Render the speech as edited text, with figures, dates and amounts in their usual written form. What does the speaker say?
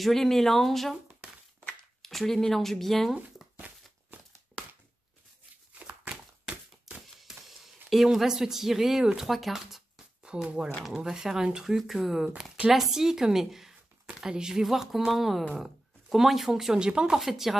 Je les mélange. Je les mélange bien. Et on va se tirer trois cartes. Voilà, on va faire un truc classique, mais allez, je vais voir comment il fonctionne. J'ai pas encore fait de tirage.